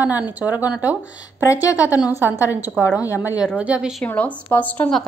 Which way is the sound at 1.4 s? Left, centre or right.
Left.